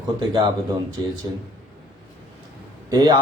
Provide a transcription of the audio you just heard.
থেকে আবেদন চেয়েছেন। এই।